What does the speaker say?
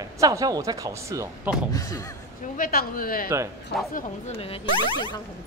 这好像我在考试哦，都红字。全部被当，对不对？对。考试红字没关系，你就健康红。